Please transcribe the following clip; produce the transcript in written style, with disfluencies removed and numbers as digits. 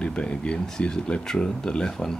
Back again, see if it's lateral, the left one.